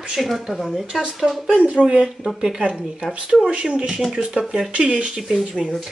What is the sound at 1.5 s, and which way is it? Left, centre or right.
Speech, right.